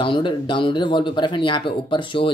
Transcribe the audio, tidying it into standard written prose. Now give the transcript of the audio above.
Downloaded wallpaper है friend यहाँ पे ऊपर शो हो।